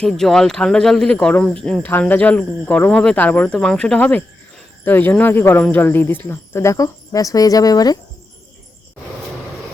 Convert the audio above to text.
সেই জল, ঠান্ডা জল দিলে গরম, ঠান্ডা জল গরম হবে, তারপরে তো মাংসটা হবে, তো ওই জন্য আর কি গরম জল দিয়ে দিছিল। তো দেখো ব্যাস হয়ে যাবে এবারে।